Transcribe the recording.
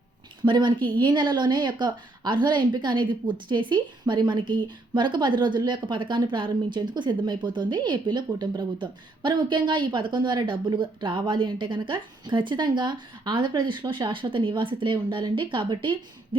మరి మనకి ఈ నెలలోనే యొక్క అర్హుల ఎంపిక అనేది పూర్తి చేసి మరి మనకి మరొక 10 రోజుల్లో యొక్క పథకాన్ని ప్రారంభించేందుకు సిద్ధమైపోతుంది ఏపీలో కూటమి ప్రభుత్వం. మరి ముఖ్యంగా ఈ పథకం ద్వారా డబ్బులు రావాలి అంటే కనుక ఖచ్చితంగా ఆంధ్రప్రదేశ్లో శాశ్వత నివాసితులే ఉండాలండి. కాబట్టి.